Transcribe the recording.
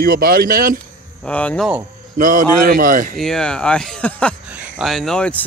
You a body man? No. No, neither am I. Yeah, I know it's.